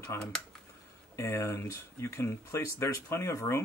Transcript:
Time. And you can place, there's plenty of room.